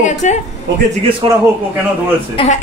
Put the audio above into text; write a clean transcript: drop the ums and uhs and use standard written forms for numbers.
ওকে জিজ্ঞেস করা হোক ও কেন দৌড়েছে।